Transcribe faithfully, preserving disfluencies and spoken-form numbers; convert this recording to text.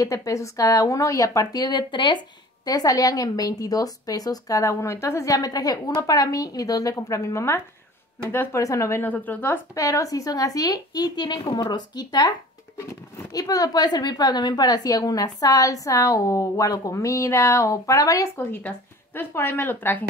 Siete pesos cada uno y a partir de tres te salían en veintidós pesos cada uno. Entonces ya me traje uno para mí y dos le compré a mi mamá. Entonces por eso no ven los otros dos, pero sí son así y tienen como rosquita. Y pues me puede servir para, también para si hago una salsa o guardo comida o para varias cositas. Entonces por ahí me lo traje.